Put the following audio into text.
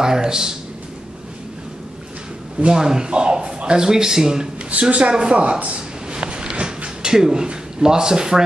Virus. 1. As we've seen, suicidal thoughts. 2. Loss of friends.